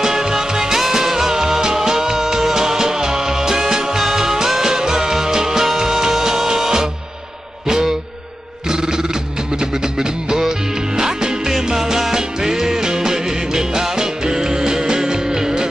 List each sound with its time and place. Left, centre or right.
0.0 s music: centre
8.6 s a sound: right
9.6 s music: right